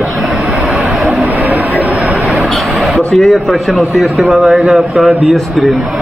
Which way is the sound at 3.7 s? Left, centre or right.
Centre.